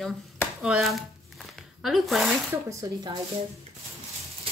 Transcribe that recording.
Ora, a lui quale metto? Questo di Tiger.